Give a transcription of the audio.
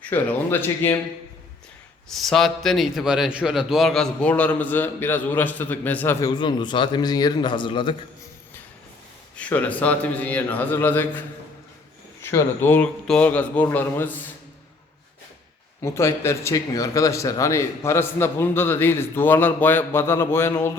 Şöyle onu da çekeyim. Saatten itibaren şöyle doğalgaz borularımızı biraz uğraştırdık. Mesafe uzundu. Saatimizin yerini de hazırladık. Şöyle saatimizin yerini hazırladık. Şöyle doğalgaz borularımız müteahhitler çekmiyor arkadaşlar. Hani parasında pulunda da değiliz. Duvarlar badana boyanı oldu.